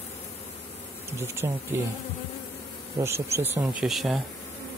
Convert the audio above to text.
Dziewczynki, proszę przesuńcie się.